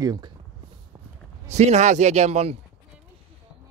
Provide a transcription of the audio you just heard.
Színházjegyem van.